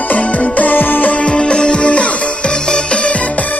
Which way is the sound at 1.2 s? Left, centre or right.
Centre.